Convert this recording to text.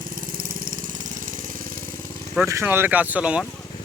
Protection ওয়ালের কাজ চলমান।